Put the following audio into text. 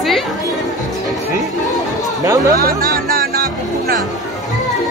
See? না না না না না, কুকুর না।